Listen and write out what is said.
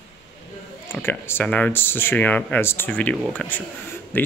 Okay, so now it's showing up as two video wall control.